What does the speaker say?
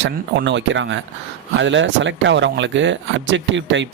ஒன்று வைக்கிறாங்க. அதில் செலக்ட் ஆகிறவங்களுக்கு அப்ஜெக்டிவ் டைப்.